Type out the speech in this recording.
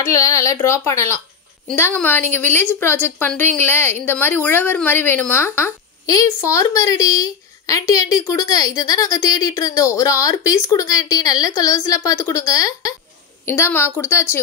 நல்லா ட்ரா பண்ணலாம். இந்தாங்கம்மா, நீங்க வில்லேஜ் ப்ராஜெக்ட் பண்றீங்களே, இந்த மாதிரி உழவர் மாதிரி வேணுமா? ஏய் ஃபார்மர்டி, ஆன்ட்டி ஆன்ட்டி கொடுங்க, இதை தான் நாங்கள் தேடிட்டு இருந்தோம். ஒரு 6 பீஸ் கொடுங்க ஆன்ட்டி, நல்ல கலர்ஸ்ல பார்த்து கொடுங்க. இந்தாம்மா கொடுத்தாச்சு.